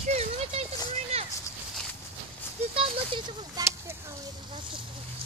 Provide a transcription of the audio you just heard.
Sure, let me tell you something right now. Do stop looking at someone's back here. Oh wait, no, that's just.